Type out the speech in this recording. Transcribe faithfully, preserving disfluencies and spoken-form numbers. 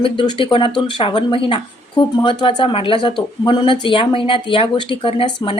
दृष्टिकोनातून श्रावण महिना खूप महत्त्वाचा मानला जातो. म्हणूनच या महिन्यात या गोष्टी करण्यास मनाई.